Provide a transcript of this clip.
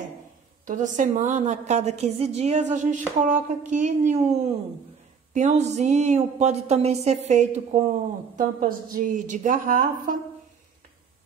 Toda semana, a cada 15 dias, a gente coloca aqui em um peãozinho, pode também ser feito com tampas de garrafa.